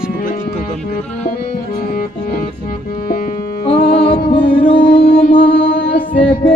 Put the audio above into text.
इसको इको कम करें। आप रोमा से।